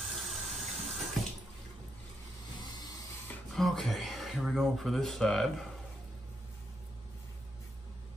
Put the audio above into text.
Okay, here we go for this side.